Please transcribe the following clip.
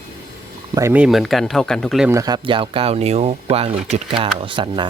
ใบมีดเหมือนกันเท่ากันทุกเล่มนะครับ ยาว 9 นิ้ว กว้าง 1.9 สันหนา